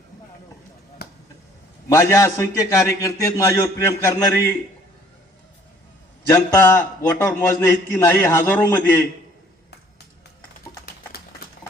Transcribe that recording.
माझ्या असंख्य कार्यकर्ते आहेत, माझ्यावर प्रेम करणारी जनता बोटावर मोजण्या इतकी नाही, हजारोमध्ये.